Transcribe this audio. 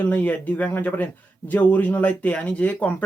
नाही आहेत दिव्यांगांच्यापर्यंत, जे ओरिजिनल आहेत ते आणि जे कॉम्प्युटर.